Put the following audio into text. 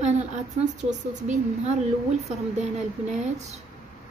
أنا الادسنس توصلت به النهار الأول في رمضان البنات.